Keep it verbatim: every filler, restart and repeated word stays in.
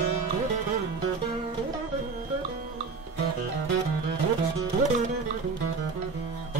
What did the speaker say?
(no speech)